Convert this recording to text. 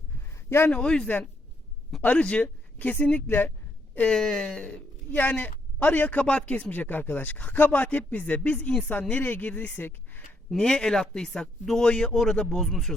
Yani o yüzden arıcı kesinlikle yani arıya kabahat kesmeyecek arkadaş. Kabahat hep bizde. Biz insan nereye girdiysek, niye el attıysak doğayı orada bozmuşuz.